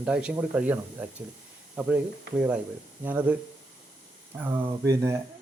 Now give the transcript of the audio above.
രണ്ടാഴ്ചയും കൂടി കഴിയണം ആക്ച്വലി, അപ്പോഴേക്ക് ക്ലിയറായി വരും. ഞാനത് പിന്നെ.